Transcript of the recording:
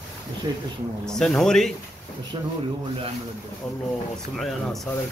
نسيت اسمه والله. السنهوري. السنهوري هو اللي عمل الدور. الله، سمعوا يا ناس هذا.